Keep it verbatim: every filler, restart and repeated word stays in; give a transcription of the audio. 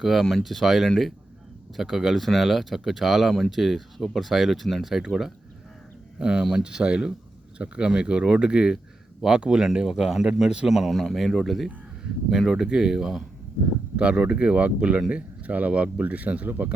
చక్కగా మంచి సాయిల్ అండి. చక్కగా గలుసు నేల, చక్కగా చాలా మంచి సూపర్ సాయిల్ వచ్చిందండి. సైట్ కూడా మంచి సాయిల్. చక్కగా మీకు రోడ్డుకి వాకబుల్ అండి. ఒక హండ్రెడ్ మీటర్స్లో మనం ఉన్నాం. మెయిన్ రోడ్డు అది. మెయిన్ రోడ్డుకి, తార్ రోడ్డుకి వాకబుల్ అండి. చాలా వాకబుల్ డిస్టెన్స్లో పక్కన.